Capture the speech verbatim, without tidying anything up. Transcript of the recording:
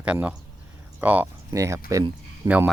กันเนาะ ก็นี่ครับเป็นแมว